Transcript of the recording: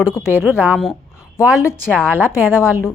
కొడుకు పేరు రాము. వాళ్ళు చాలా పేదవాళ్ళు.